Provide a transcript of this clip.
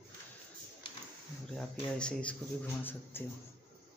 और आप ये ऐसे इसको भी घुमा सकते हो।